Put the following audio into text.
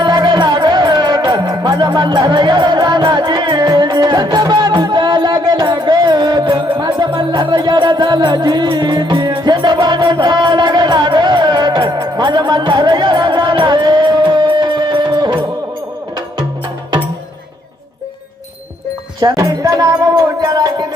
लाग लाग माझा मल्हार येडा झाला जी. चंदबानूचा लाग लाग माझा मल्हार येडा झाला जी. चंदबानूचा लाग लाग माझा मल्हार येडा झाला. चंद्र नाम.